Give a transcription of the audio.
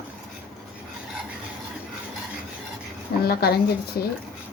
நல்லா கரைஞ்சிருச்சு.